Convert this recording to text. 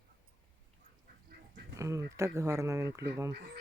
Так гарно він клювом.